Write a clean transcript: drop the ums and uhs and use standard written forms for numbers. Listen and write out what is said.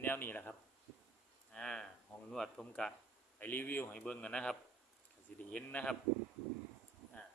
แนวนี้แหละครับ ห้องนวดผมกะไปรีวิวให้เบิ่งกันนะครับก็สิได้เห็นนะครับ